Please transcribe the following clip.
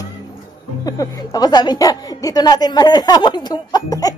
Tapos sabi niya, dito natin malalaman kung patay.